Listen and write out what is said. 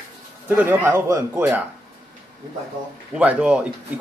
这个牛排会不会很贵啊？ 500多。 500多一。